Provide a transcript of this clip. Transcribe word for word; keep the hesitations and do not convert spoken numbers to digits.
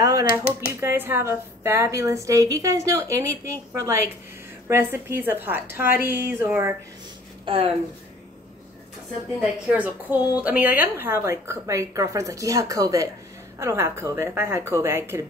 And I hope you guys have a fabulous day. If you guys know anything for like recipes of hot toddies or um, something that cures a cold. I mean, like I don't have like, my girlfriend's like, you have COVID. I don't have COVID. If I had COVID, I could